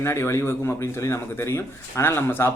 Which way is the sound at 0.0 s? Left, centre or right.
Left.